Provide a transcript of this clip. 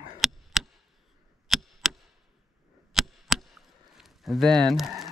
And then